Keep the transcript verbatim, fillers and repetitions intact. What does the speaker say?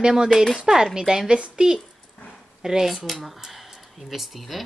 Abbiamo dei risparmi da investire. Insomma, investire.